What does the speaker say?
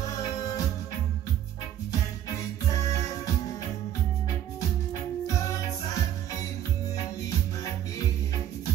And with time, thoughts of you leave my head.